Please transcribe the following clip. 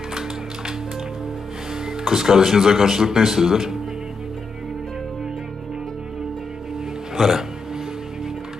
Kız kardeşinize karşılık ne istediler? Para.